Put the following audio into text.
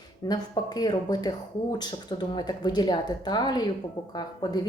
Навпаки, робити худше, хто думає так виділяти талію по боках, подивіться.